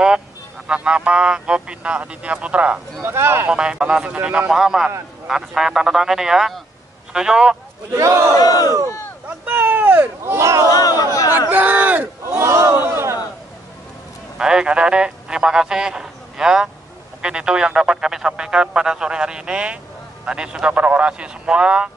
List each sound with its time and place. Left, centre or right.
0.7 s speech: centre
3.0 s speech: right
3.4 s speech: centre
7.9 s speech: right
8.4 s speech: left
9.4 s a sound: right
10.3 s speech: right
10.7 s speech: left
11.1 s crowd: left
11.5 s speech: right
12.3 s speech: right
12.8 s a sound: right
14.4 s a man's voice: centre